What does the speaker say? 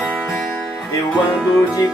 Eu ando de